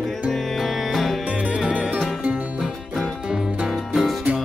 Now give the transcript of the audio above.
Quedé.